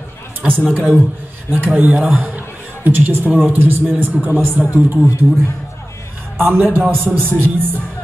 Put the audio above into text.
Asi na kraji jara. Určitě vzpomenu na to, že jsme jeli s klukama z Traktůrku Tour. A nedal jsem si říct,